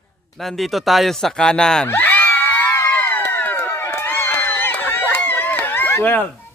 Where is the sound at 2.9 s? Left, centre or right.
Left.